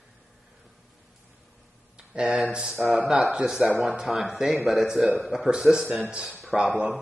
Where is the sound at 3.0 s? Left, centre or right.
Centre.